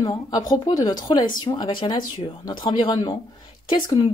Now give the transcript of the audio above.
À propos de notre relation avec la nature, notre environnement, qu'est-ce que nous